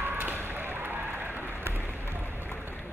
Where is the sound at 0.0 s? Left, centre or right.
Right.